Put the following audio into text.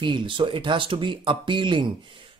So it has to be appealing.